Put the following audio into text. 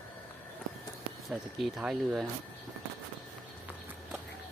ใส่สกีท้ายเรือนะครับ